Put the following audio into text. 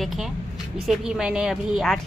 देखें, इसे भी मैंने अभी 8।